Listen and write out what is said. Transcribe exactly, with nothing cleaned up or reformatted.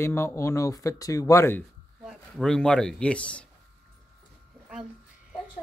Lima, ono, fitu, waru. Room waru, yes. Um.